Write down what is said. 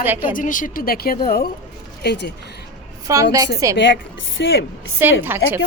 একটা জিনিস একটু দেখিয়ে দাও, এই যে front back same, back same same থাকছে।